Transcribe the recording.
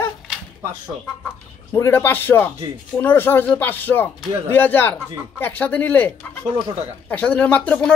500। মুরগিটা 500। জি। 1500 500, 2000। একসাথে নিলে 1600 টাকা। একসাথে নিলে মাত্র।